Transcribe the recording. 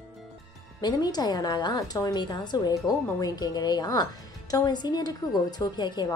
မင်းသမီးဒိုင်ယာနာကတော်ဝင်မိသားစုတွေကိုမဝင်ခင်ကတည်းကတော်ဝင်စည်းမျဉ်းတစ်ခုကိုချိုးဖျက်ခဲ့ပါ။